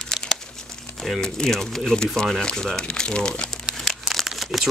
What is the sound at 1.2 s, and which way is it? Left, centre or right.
Speech, centre.